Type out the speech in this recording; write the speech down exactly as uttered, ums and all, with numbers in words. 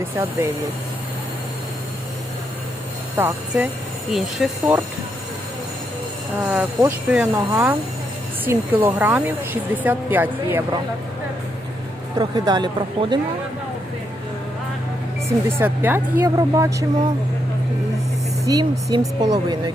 П'ятдесят дев'ять. Так, це інший сорт. Е, Коштує нога сім кілограмів шістдесят п'ять євро. Трохи далі проходимо. сімдесят п'ять євро бачимо. сім, сім з половиною.